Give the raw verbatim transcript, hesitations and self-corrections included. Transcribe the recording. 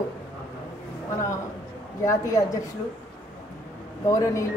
మన జాతీయ అధ్యక్షులు గౌరవనీయులు.